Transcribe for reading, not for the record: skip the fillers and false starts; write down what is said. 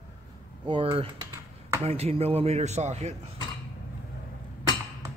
Or 19 millimeter socket.